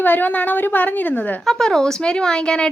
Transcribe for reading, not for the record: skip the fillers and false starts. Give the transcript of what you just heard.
വരുമെന്നാണ് അവർ പറഞ്ഞിരുന്നത്. അപ്പൊ റോസ്മേരി വാങ്ങിക്കാനായിട്ട്